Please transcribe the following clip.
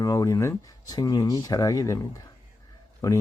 우리는 생명이 자라게 됩니다.